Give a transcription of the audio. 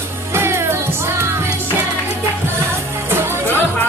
2, 1, go.